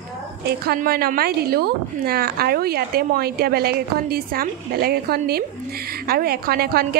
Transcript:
এইখন মই নমাই দিলোঁ আৰু ইয়াতে মই এতিয়া বেলেগ এখন দি চাম, বেলেগ এখন দিম আৰু এখন এখনকৈ।